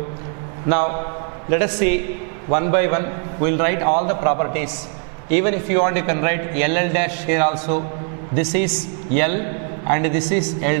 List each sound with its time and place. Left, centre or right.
0.7 s a man's voice: centre